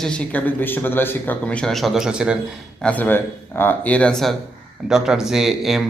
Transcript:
শিক্ষাবিদ বিশ্ববিদ্যালয় শিক্ষা কমিশনের সদস্য ছিলেন? অ্যান্সার হবে এর answer doctor J.M.